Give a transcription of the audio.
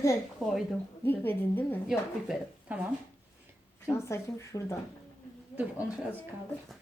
Koydum. Bükmedin değil mi? Yok, bükmedim. Tamam. Şu an saçım şurada. Dur, onu şöyle azıcık kaldır.